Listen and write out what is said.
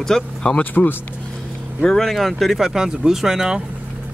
What's up? How much boost? We're running on 35 pounds of boost right now.